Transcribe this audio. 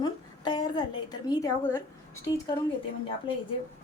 म्हणून तयार झालं आहे. तर मी त्या अगोदर स्टिच करून घेते, म्हणजे आपलं हे जे.